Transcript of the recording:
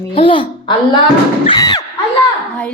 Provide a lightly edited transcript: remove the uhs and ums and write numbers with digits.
Allah. Allah. Allah.